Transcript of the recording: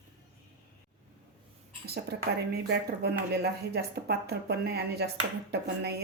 अशा प्रकारे मी बॅटर बनवलेलं आहे. जास्त पातळ पण नाही आणि जास्त घट्ट पण नाही.